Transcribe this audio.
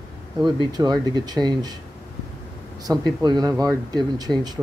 It would be too hard to get change. Some people even have hard giving change to